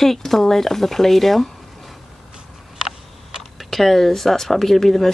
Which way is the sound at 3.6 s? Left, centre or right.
Centre.